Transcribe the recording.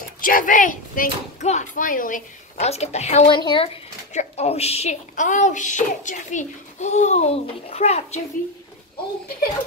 Jeffy! Thank God, finally. Let's get the hell in here. Oh shit. Oh shit, Jeffy. Holy crap, Jeffy. Oh,